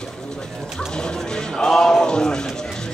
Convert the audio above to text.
Oh.